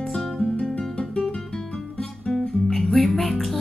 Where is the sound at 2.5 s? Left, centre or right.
Centre.